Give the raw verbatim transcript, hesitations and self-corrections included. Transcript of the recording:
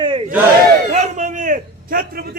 Dharmaveer Chhatrapati.